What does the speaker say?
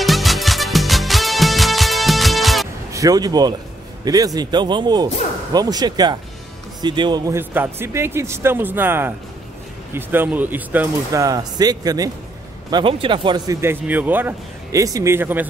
Show de bola. Beleza? Então vamos checar se deu algum resultado. Se bem que estamos na seca, né? Mas vamos tirar fora esses 10 mil agora. Esse mês já começa.